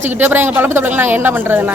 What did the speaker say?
வச்சுக்கிட்டு அப்புறம் எங்கள் பழப்பு தப்பிளுக்கு நாங்கள் என்ன பண்ணுறதுண்ணா?